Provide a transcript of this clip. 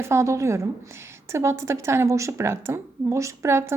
Defa doluyorum. Tığ battıda bir tane boşluk bıraktım. Boşluk bıraktığım